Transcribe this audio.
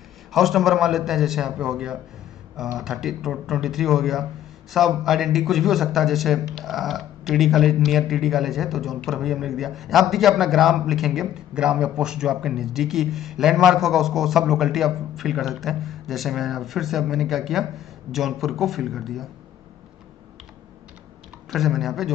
House number मान लेते हैं, जैसे यहाँ पे हो गया 23 हो गया। सब आइडेंटिटी कुछ भी हो सकता है, जैसे TD college, near TD college है तो जौनपुर भी हमने लिख दिया। यहाँ देखिए अपना ग्राम लिखेंगे, ग्राम या पोस्ट जो आपके नज़दीकी लैंडमार्क होगा उसको सब लोकलिटी आप फिल कर सकते हैं। जैसे मैं फिर से अब मैंने क्या किया, जौनपुर को फिल कर दिया, फिर से मैंने यहाँ पे।